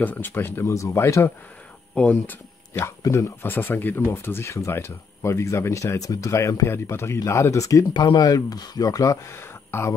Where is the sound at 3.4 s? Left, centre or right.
Left.